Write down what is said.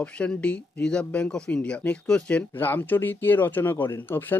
Option D, Reserve Bank of India. Next question, Ramcharit কে রচনা করেন? Option